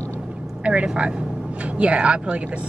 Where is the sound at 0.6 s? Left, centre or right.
Right.